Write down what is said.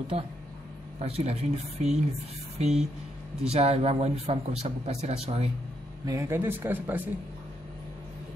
Parce qu'il a vu une fille, déjà il va voir une femme comme ça pour passer la soirée. Mais regardez ce qui s'est passé.